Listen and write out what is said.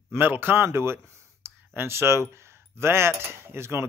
metal conduit. And so that is going to